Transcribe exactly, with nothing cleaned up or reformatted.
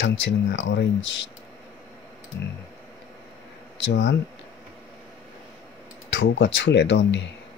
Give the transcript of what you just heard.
Thlang chhin anga orange chuan thu ka chhu leh dawn ni.